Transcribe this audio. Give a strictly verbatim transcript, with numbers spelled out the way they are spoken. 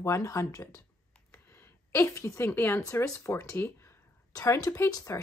one hundred. If you think the answer is forty, turn to page thirty.